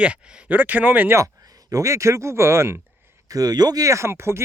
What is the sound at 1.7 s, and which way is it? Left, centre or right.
Speech, right.